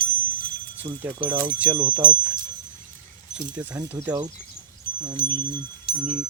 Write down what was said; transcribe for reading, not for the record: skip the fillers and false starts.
चुलत्याकडं आऊत चालू होताच, चुलतेच हानीत होते आऊत आणि मी.